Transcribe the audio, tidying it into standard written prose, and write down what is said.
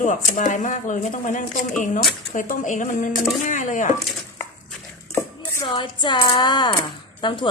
ดวกสบายมากเลยไม่ต้องมานั่งต้มเองเนาะเคยต้มเองแล้วมันไม่ง่ายเลยอะ่ะ เรียบร้อยจ้า ตำถั่ว